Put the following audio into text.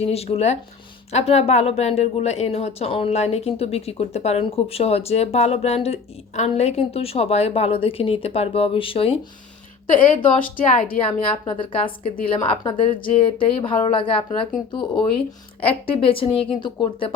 জিনিসগুলো আপনারা ভালো ব্র্যান্ডেরগুলো এনে হচ্ছে অনলাইনে কিন্তু বিক্রি করতে পারেন খুব সহজে। ভালো ব্র্যান্ড আনলেই কিন্তু সবাই ভালো দেখে নিতে পারবে অবশ্যই। তো এই 10টি আইডিয়া আমি আপনাদের কাছকে দিলাম। আপনাদের যেটাই ভালো লাগে আপনারা কিন্তু ওই একটি বেছে নিয়ে কিন্তু করতে।